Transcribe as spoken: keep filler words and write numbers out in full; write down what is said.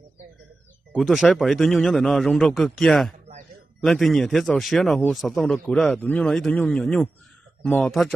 Cú tôi sai bảy tôi nhu nhớ nó rong rau cơ kia lên từ nhẹ thế giàu xía nào hồ sáu tông được cú đó tôi nhu nó ít tôi nhu nhỏ nhu mà ta.